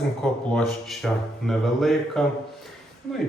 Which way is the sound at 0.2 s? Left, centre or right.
Centre.